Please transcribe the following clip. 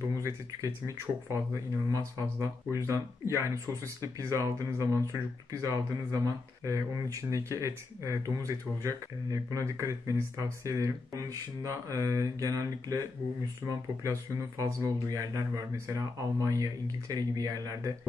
Domuz eti tüketimi çok fazla, inanılmaz fazla. O yüzden yani sosisli pizza aldığınız zaman, sucuklu pizza aldığınız zaman onun içindeki et domuz eti olacak. Buna dikkat etmenizi tavsiye ederim. Onun dışında genellikle bu Müslüman popülasyonun fazla olduğu yerler var. Mesela Almanya, İngiltere gibi yerlerde.